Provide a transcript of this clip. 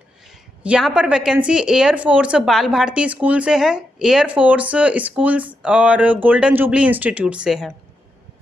यहाँ पर vacancy air force बाल भारती स्कूल से है, air force school और golden jubilee institute से है।